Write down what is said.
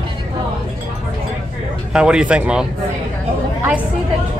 What do you think, Mom? I see that.